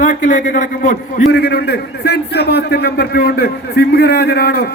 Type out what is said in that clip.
ട്രാക്കിലേക്ക് കടക്കുമ്പോൾ മുരുകനുണ്ട്, saint Sebastian number 2 ഉണ്ട്. സിംഹരാജനാണോ?